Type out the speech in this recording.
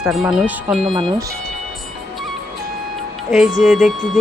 তার মানুষ, অন্য মানুষ। এই যে দেখতে।